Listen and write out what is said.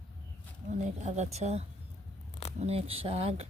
অনেক আগাছা, অনেক শাক।